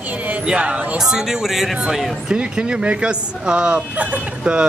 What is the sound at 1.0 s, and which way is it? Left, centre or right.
Speech, centre.